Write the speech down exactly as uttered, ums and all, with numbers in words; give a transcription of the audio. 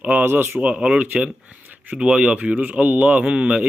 Ağza su alırken şu dua yapıyoruz. Allahümme.